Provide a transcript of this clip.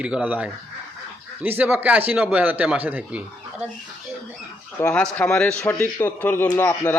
করা যায়। নিচে পক্ষে 80-90 হাজার টাকা মাসে থাকবি। তো হাঁস খামারের সঠিক তথ্যর জন্য আপনারা।